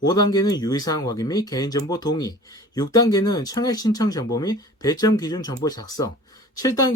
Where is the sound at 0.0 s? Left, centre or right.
Centre.